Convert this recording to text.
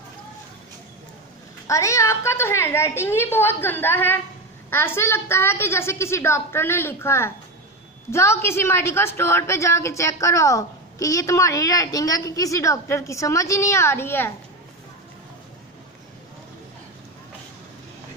अरे आपका तो हैंड राइटिंग ही बहुत गंदा है, ऐसे लगता है कि जैसे किसी डॉक्टर ने लिखा है। जाओ किसी मेडिकल स्टोर पे जाके चेक करवाओ कि ये तुम्हारी राइटिंग है कि किसी डॉक्टर की, समझ ही नहीं आ रही है।